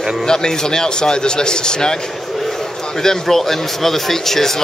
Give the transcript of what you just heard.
That means on the outside there's less to snag. We then brought in some other features.